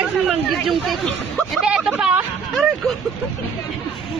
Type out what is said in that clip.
Manggid yung cake. Hindi, ito pa. Aray ko.